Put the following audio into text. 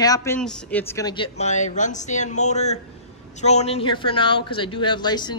Happens, it's gonna get my Rennstand motor thrown in here for now because I do have license.